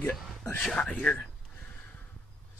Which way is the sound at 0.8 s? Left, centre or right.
Centre.